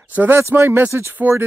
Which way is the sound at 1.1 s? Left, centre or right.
Right.